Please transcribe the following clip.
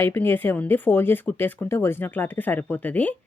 Piping వేసే ఉంది. Fold చేసి కుట్టేసుకుంటే ఒరిజినల్ క్లాత్కి సరిపోతుంది.